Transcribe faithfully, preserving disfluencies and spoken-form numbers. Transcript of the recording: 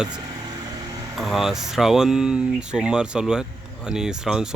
आज हा श्रावण सोमवार चालू आहेत आणि श्रावण.